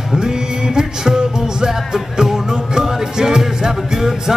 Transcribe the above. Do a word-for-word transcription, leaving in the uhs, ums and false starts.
Leave your troubles at the door, nobody cares. Have a good time.